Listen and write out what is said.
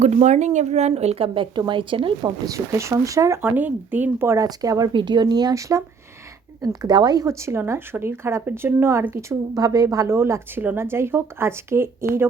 Good morning everyone, welcome back to my channel Pompi সুখের সংসার। অনেক দিন পর আজকে আবার ভিডিও নিয়ে আসলাম। দেওয়াই হচ্ছিল না, শরীর খারাপের জন্য আর কিছুভাবে ভালোও লাগছিল না। যাই হোক, আজকে এই।